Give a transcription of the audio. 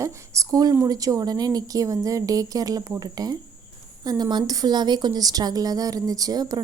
School முடித்த உடனே நிக்கியை வந்து டே கேரில் போட்டுட்டேன். அந்த மந்த் ஃபுல்லாகவே கொஞ்சம் ஸ்ட்ரகிளாக தான் இருந்துச்சு. அப்புறம்.